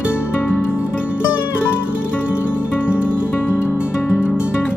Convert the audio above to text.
(no speech)